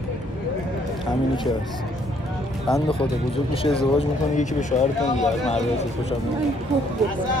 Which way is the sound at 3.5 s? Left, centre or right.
Left.